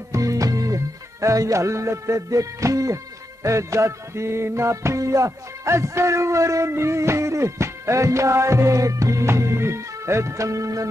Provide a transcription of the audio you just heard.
की हालत देखी जाती ना पिया सरवर नीर यारे की चंदन।